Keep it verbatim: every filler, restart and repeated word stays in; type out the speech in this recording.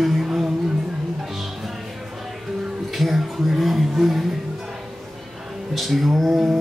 Knows we can't quit anyway. It's the only.